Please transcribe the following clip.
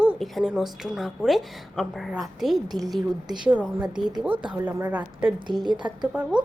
এখানে নষ্ট না করে আমরা রাতে দিল্লির উদ্দেশ্যে রওনা দিয়ে দিব। তাহলে আমরা রাতটা দিল্লি থাকতে পারবো।